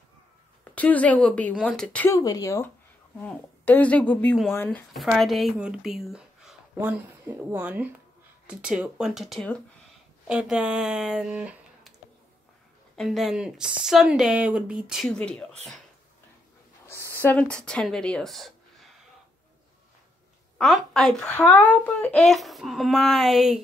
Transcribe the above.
Tuesday will be 1 to 2 video. Thursday will be 1. Friday would be 1 to 2, 1 to 2. And then Sunday would be 2 videos. 7 to 10 videos. I probably, if my